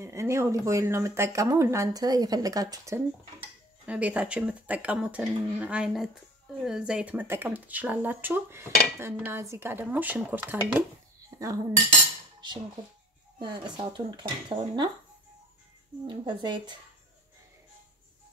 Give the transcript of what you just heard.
እኔ olive oil ነው የምጠቀመው። እናንተ የፈለጋችሁትን ቤታችሁ የምትጠቀሙትን አይነት ዘይት መጠቀም ትችላላችሁ። እና እዚህ ጋር ደግሞ ሽንኩርት አለኝ። አሁን ሽንኩርት እሳቱን ከፍተውና በዘይት።